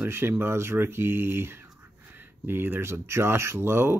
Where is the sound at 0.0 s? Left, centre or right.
Right.